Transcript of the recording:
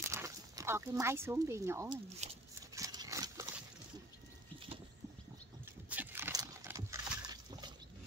Cái máy xuống đi nhổ rồi.